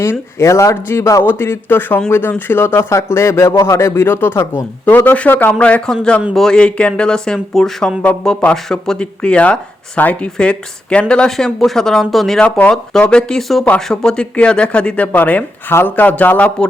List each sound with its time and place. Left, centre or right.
0.0 s speech: left
0.9 s speech: left
1.2 s speech: left
2.9 s a man's voice: left
4.9 s speech: left
5.5 s speech: left; by 6.6 s centre
6.6 s speech: left
11.3 s speech: centre
12.4 s speech: left
12.7 s speech: centre
15.1 s speech: left
16.0 s speech: left
16.6 s a man's voice: centre